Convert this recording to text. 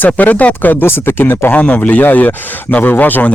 Ця передатка досить таки непогано впливає на виважування.